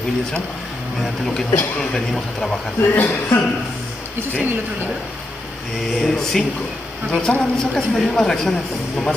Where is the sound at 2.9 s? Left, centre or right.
Left.